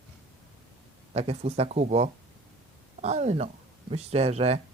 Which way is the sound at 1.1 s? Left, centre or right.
Right.